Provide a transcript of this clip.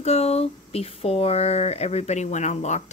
Ago, before everybody went on lockdown.